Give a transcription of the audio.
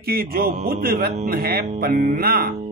की जो बुध रत्न है पन्ना।